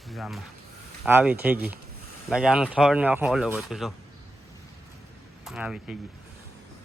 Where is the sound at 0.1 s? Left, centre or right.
Centre.